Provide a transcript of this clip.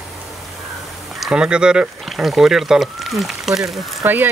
നമുക്കിതൊരു കോരിയെടുത്താലോ? കോരിയെടുക്കാം. ഫ്രൈ.